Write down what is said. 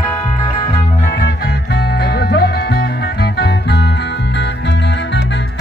Eso, eso.